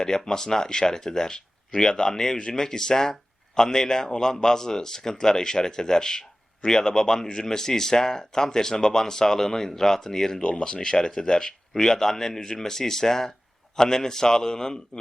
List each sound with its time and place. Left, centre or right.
0.3 s speech: centre